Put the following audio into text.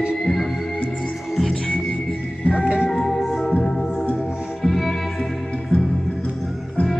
Śpiewam. Okej.